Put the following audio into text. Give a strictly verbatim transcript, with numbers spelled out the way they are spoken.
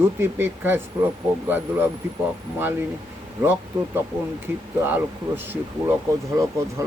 জ্যোতিপেক্ষা স্ফুরক প্রজ্ঞা দোলক দীপক মালিনী রক্ত তপন ক্ষিপ্ত আলোক রশ্মি পুলক ঝলক ঝলক।